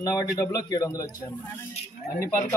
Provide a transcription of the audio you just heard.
సున్నా వడ్డీ డబ్బులు 700 వచ్చాయమ్మా. అన్ని పథకాలు.